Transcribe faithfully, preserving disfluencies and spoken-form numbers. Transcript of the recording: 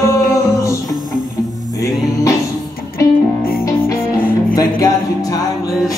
Those things. Thank God you're timeless.